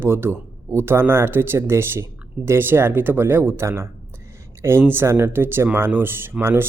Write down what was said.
বধূ। উতানা অর্থ হচ্ছে দেশি, দেশে আরবিতে বলে উতানা। ইনসান অর্থ হচ্ছে মানুষ, মানুষ।